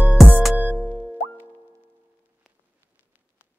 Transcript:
(no speech)